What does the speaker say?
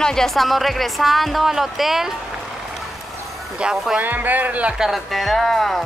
Bueno, ya estamos regresando al hotel. Ya fue. Como pueden ver, la carretera.